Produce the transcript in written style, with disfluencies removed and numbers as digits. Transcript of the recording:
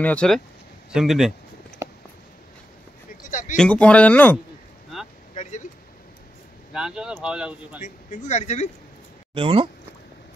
ଗଛରେ ସେମିତି ନେ। ପିଙ୍କୁ, ପହଁରା ଜାଣିନୁ? ଭୟ ଲାଗୁଛି। ପିଙ୍କୁ, ଗାଡ଼ି ଚାବି। ଦେଉନୁ।